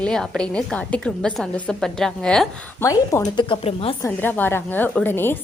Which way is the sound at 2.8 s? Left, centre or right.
Left.